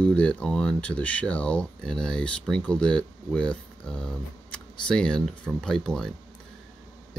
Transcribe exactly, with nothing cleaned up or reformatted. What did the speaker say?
It onto the shell, and I sprinkled it with um, sand from Pipeline.